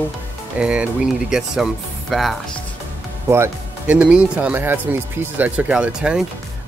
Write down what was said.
and we need to get some fast. But in the meantime, I had some of these pieces I took out of the tank.